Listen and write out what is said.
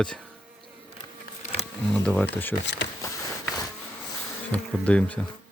Ну, давайте щас. Щас подивимося.